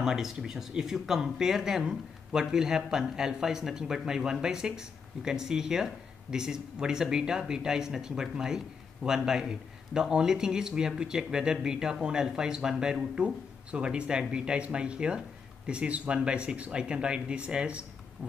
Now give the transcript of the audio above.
Distribution. So if you compare them, what will happen? Alpha is nothing but my 1 by 6. You can see here, this is what is a beta. Beta is nothing but my 1 by 8. The only thing is we have to check whether beta upon alpha is 1 by root 2. So what is that? Beta is my here, this is 1 by 6. So I can write this as